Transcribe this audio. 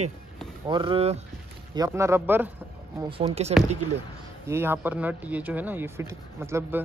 और ये अपना रबर फ़ोन के सेफ्टी के लिए, ये यहाँ पर नट ये जो है ना ये फिट मतलब।